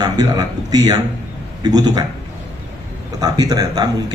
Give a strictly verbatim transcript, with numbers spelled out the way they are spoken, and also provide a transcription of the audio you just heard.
Ambil alat bukti yang dibutuhkan. Tetapi ternyata mungkin.